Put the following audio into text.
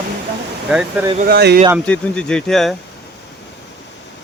Guys, तर हे बघा, ही आमच्या इथूनची जेठी आहे.